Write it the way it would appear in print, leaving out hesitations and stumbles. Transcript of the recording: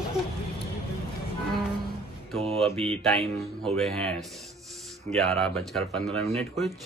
तो अभी टाइम हो गए हैं 11:15 कुछ।